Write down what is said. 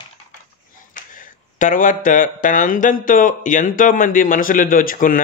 తర్వాత తన అందంతో ఎంతోమంది మనసులు దోచుకున్న.